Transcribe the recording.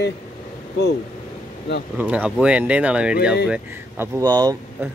അപ്പു എന്റെ നിന്നാണോ മേടിച്ചത്? അപ്പു പാവം.